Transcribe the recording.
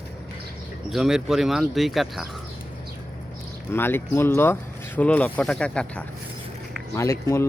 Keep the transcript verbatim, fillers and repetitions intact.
জমির পরিমাণ দুই কাঠা। মালিক মূল্য ষোলো লক্ষ টাকা কাঠা। মালিক মূল্য।